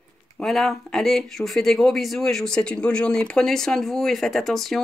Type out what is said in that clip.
Voilà, allez, je vous fais des gros bisous et je vous souhaite une bonne journée. Prenez soin de vous et faites attention.